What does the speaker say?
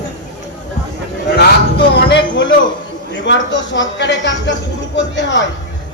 রাত তো অনেক হলো, এবার তো সৎকারের কাজটা শুরু করতে হয়।